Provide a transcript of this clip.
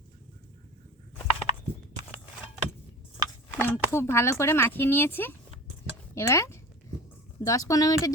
খুব ভালো করে মাখিয়ে নিয়েছি। এবার 10-15 মিনিটের।